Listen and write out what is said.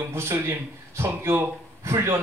무슬림 선교 훈련.